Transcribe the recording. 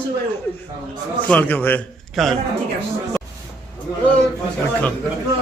Come on, come here. Come. Welcome.